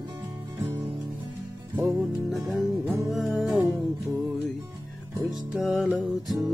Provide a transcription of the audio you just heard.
Monna dang a um puai, Khrista lo chu.